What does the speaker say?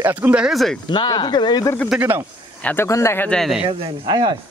এতক্ষণ দেখা গেছে? না। এদেরকে দেখে নাও। এতক্ষণ দেখা যায় না। হায় হায়।